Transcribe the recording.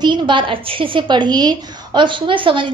3 बार अच्छे से पढ़िए और उसमें समझ।